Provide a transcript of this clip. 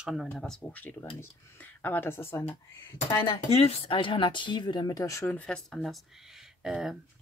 Schon, wenn da was hochsteht oder nicht. Aber das ist eine kleine Hilfsalternative, damit er schön fest an das